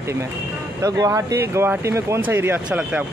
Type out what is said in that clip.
में। तो गुवाहाटी में कौन सा एरिया अच्छा लगता है आपको?